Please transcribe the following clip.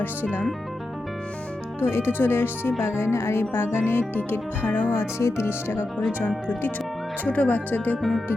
আসছিলাম। তো এটা চলে আসছি বাগানে। আর এই বাগানে টিকিট ভাড়াও আছে 30 টাকা করে জনপ্রতি। ছোট বাচ্চাদের কোনো